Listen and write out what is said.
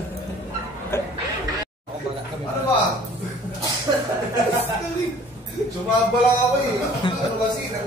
Ano ba? Sumaba lang ako eh. Ano kasi?